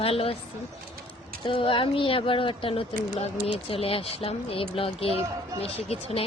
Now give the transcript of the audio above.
ভালো আছি। তো আমি আবারও একটা নতুন ব্লগ নিয়ে চলে আসলাম। এই ব্লগে বেশি কিছু নেই।